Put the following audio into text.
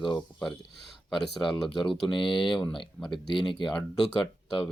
ఒక పరిసరాల్లో జరుగుతూనే ఉన్నాయి. మరి దీనికి అడ్డుకట్ట.